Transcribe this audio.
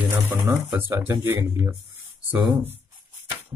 என்ன பண்ணால் first adjoint A கண்டுபிடிக்கணும். ஸோ.